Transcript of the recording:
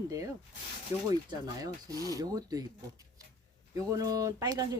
인데요. 요거 있잖아요. 손님, 요것도 있고. 요거는 빨간색.